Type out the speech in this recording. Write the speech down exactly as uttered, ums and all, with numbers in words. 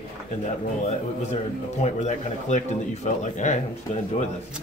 In that role, was there a point where that kind of clicked and that you felt like, all right, I'm just gonna enjoy this?